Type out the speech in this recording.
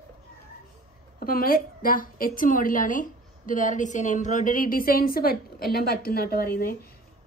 അപ്പം നമ്മൾ ഇതാ എച്ച് മോഡലാണ്. ഇത് വേറെ design, embroidery designs എല്ലാം പറ്റുന്ന കേട്ടോ പറയുന്നത്.